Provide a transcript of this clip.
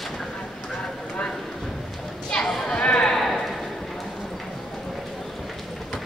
Yes.